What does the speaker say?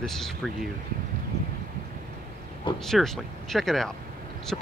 This is for you. Seriously, check it out.